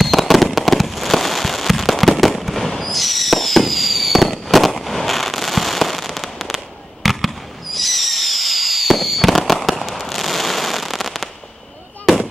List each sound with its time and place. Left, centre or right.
0.0 s fireworks: centre